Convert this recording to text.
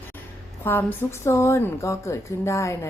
ความซุกซนก็เกิดขึ้นได้ใน